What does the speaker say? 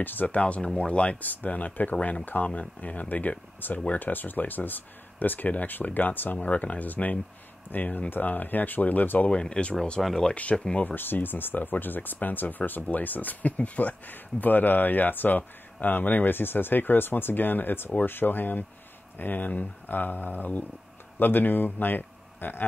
Reaches 1,000 or more likes, then I pick a random comment and they get a set of WearTesters laces. This kid actually got some. I recognize his name, and he actually lives all the way in Israel, so I had to like ship him overseas and stuff, which is expensive for some laces. But yeah, so but anyways, he says, "Hey Chris, once again, it's Or Shoham, and love the new night.